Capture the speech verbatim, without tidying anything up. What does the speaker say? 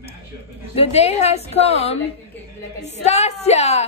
The day has come. Stasia.